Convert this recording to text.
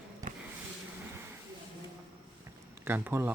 การพ่นละ